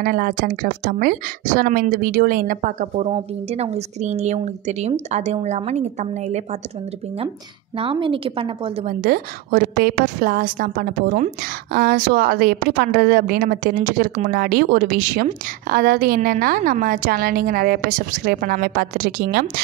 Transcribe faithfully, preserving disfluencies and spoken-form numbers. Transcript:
Arts and craft Tamil. So நம்ம இந்த வீடியோவில் என்ன பார்க்க போகிறோம் அப்படின்ட்டு நான் உங்களுக்கு ஸ்க்ரீன்லேயே உங்களுக்கு தெரியும். அதுவும் இல்லாமல் நீங்கள் தம்ப்நெயிலே பார்த்துட்டு வந்திருப்பீங்க. நாம் இன்றைக்கி பண்ண போகிறது வந்து ஒரு பேப்பர் ஃப்ளார்ஸ் தான் பண்ண போகிறோம். ஸோ அதை எப்படி பண்ணுறது அப்படின்னு நம்ம தெரிஞ்சுக்கிறதுக்கு முன்னாடி ஒரு விஷயம், அதாவது என்னென்னா, நம்ம சேனலை நீங்கள் நிறைய பேர் சப்ஸ்கிரைப் பண்ணாமல் பார்த்துட்ருக்கீங்க.